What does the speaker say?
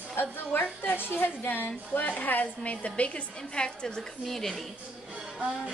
Of the work that she has done, what has made the biggest impact of the community?